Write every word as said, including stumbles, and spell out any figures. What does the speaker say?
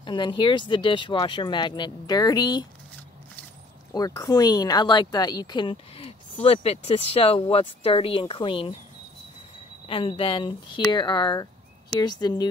And then here's the dishwasher magnet, dirty or clean. I like that you can flip it to show what's dirty and clean. And then here are, here's the new